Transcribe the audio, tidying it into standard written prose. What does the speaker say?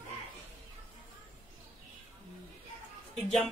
Example.